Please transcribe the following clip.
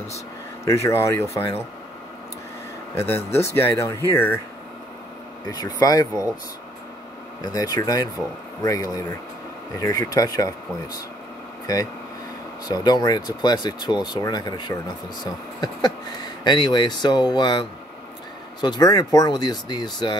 There's your audio final. And then this guy down here is your 5 volts, and that's your 9 volt regulator. And here's your touch off points. Okay? So don't worry, it's a plastic tool, so we're not going to short nothing. So anyway, so it's very important with these.